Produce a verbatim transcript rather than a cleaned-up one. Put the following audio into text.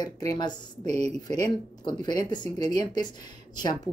Cremas de diferen-, con diferentes ingredientes, shampoo.